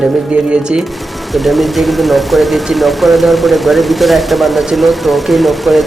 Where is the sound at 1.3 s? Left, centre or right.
Centre.